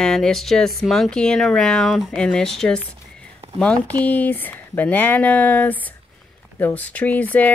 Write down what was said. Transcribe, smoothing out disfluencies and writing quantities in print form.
And it's just monkeying around, and it's just monkeys, bananas, those trees there.